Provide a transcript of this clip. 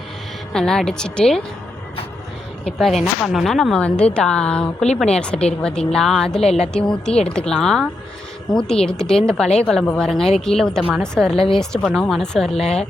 நல்லா அடிச்சுட்டு இப்போ அதை என்ன பண்ணோன்னா, நம்ம வந்து குழிப்பணியார சட்டி இருக்குது பார்த்தீங்களா, அதில் எல்லாத்தையும் ஊற்றி எடுத்துக்கலாம். ஊற்றி எடுத்துகிட்டு இந்த பழைய குழம்பு பாருங்கள், இது கீழே ஊற்ற மனசு வரல, வேஸ்ட்டு பண்ணவும் மனசு வரல.